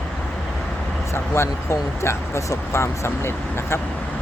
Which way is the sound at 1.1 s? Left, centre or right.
Left.